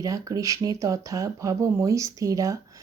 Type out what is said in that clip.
কৃষ্ণে তথা ভব ময়ি স্থিরা।